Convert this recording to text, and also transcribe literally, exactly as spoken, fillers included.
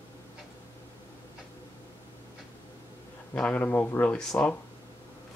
Now I'm gonna move really slow.